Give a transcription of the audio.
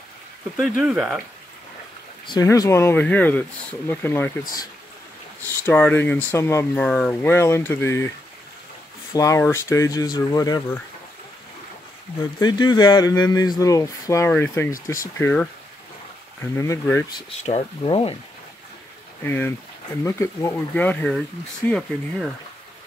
But they do that. So here's one over here that's looking like it's starting, and some of them are well into the flower stages or whatever. But they do that, and then these little flowery things disappear, and then the grapes start growing. And look at what we've got here. You can see up in here.